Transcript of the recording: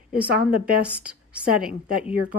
is on the best setting that you're going.